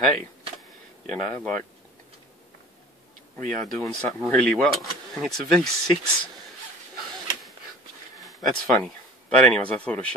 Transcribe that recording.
Hey, you know, like, we are doing something really well. And it's a V6. That's funny. But anyways, I thought I'd show.